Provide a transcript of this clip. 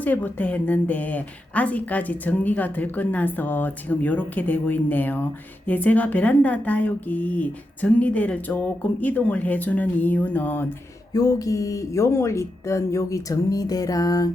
어제부터 했는데 아직까지 정리가 덜 끝나서 지금 이렇게 되고 있네요. 예, 제가 베란다 다육이 정리대를 조금 이동을 해주는 이유는 여기 용을 있던 여기 정리대랑